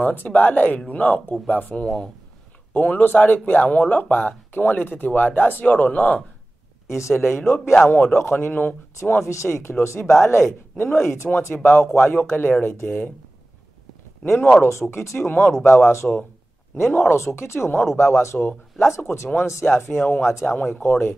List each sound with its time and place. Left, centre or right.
0.0 s speech: left
6.9 s speech: left
7.2 s speech: left
9.2 s speech: left
10.0 s speech: left
11.5 s speech: left
14.2 s speech: left
17.9 s speech: left
19.6 s speech: left
20.7 s speech: left